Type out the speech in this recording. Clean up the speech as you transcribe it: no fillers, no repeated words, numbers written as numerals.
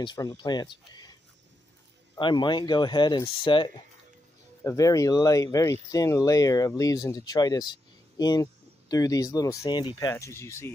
From the plants. I might go ahead and set a very light, very thin layer of leaves and detritus in through these little sandy patches you see.